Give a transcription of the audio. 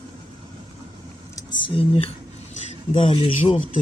Синіх. Далі жовтий.